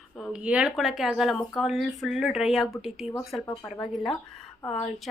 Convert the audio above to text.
ಹೇಳ್ಕೊಳಕ್ಕೆ ಆಗಲ್ಲ, ಮುಖ ಅಲ್ಲಿ ಫುಲ್ಲು ಡ್ರೈ ಆಗಿಬಿಟ್ಟಿತ್ತು. ಇವಾಗ ಸ್ವಲ್ಪ ಪರವಾಗಿಲ್ಲ.